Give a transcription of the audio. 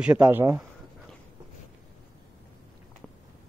Się tarza.